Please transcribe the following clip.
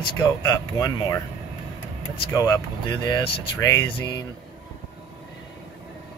Let's go up one more. Let's go up. We'll do this. It's raising.